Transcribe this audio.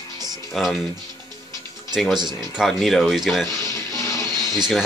Dang, what's his name? Cognito. He's gonna.